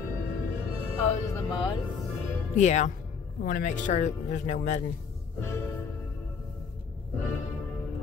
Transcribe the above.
Oh, is the mud? Yeah. I want to make sure there's no mud.